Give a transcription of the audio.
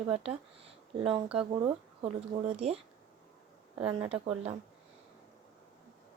বাটা, লঙ্কা গুঁড়ো, হলুদ গুঁড়ো দিয়ে রান্নাটা করলাম।